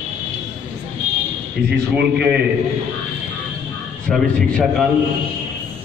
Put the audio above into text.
इस स्कूल के सभी शिक्षकगण।